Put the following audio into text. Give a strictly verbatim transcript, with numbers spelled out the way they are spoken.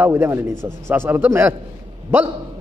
Wedan la saas saas arda ma bal.